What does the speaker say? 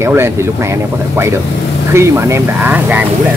Kéo lên thì lúc này anh em có thể quay được. Khi mà anh em đã gài mũi lại.